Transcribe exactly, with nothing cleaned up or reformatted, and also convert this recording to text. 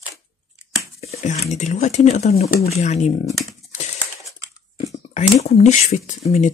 يعني دلوقتي نقدر نقول يعني عينيكم نشفت من.